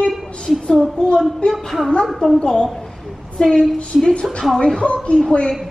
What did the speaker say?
是曹军逼拍咱东吴，这是你出头的好机会。